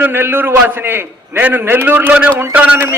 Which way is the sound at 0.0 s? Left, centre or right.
Right.